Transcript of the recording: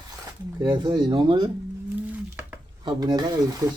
그래서 이놈을 화분에다가 이렇게.